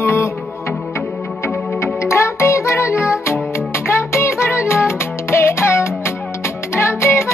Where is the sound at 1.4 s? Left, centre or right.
Left.